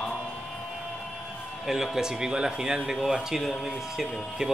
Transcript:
Él nos clasificó a la final de Copa Chile 2017. Que